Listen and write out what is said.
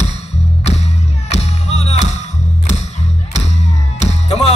Come on now. Come on.